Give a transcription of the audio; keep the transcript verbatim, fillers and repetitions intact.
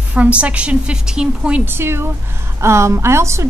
From section fifteen point two. Um, I also